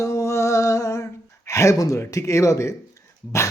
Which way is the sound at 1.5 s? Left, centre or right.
Left.